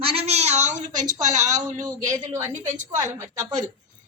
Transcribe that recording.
మనమే ఆవులు పెంచుకోవాలి, ఆవులు గేదెలు అన్ని పెంచుకోవాలి, మరి తప్పదు.